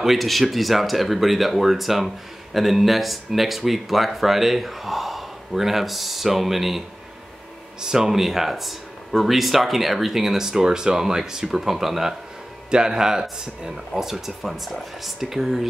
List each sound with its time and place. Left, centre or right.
0.0 s speech: centre
7.8 s speech: centre